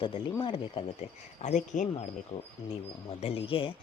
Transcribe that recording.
ಮಾಡಬೇಕಾಗುತ್ತೆ. ಅದಕ್ಕೇನು ಮಾಡಬೇಕು ನೀವು? ಮೊದಲಿಗೆ.